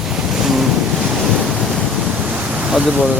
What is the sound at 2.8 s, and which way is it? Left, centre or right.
Speech, centre.